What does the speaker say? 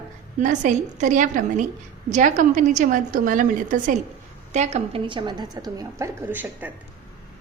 नसेल तर याप्रमाणे ज्या कंपनीचे मध तुम्हाला मिळत असेल त्या कंपनीच्या मधाचा तुम्ही वापर करू शकतात.